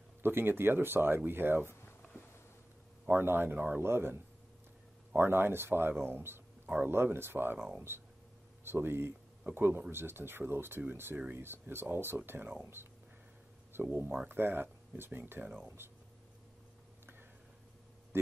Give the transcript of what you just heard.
Looking at the other side, we have R9 and R11. R9 is 5 ohms, R11 is 5 ohms, so the equivalent resistance for those two in series is also 10 ohms. So we'll mark that as being 10 ohms. The